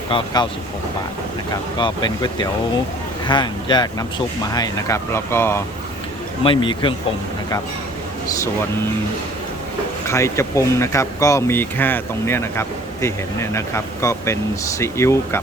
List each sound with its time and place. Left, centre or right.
1.8 s speech: centre
6.4 s speech: centre
10.1 s speech: centre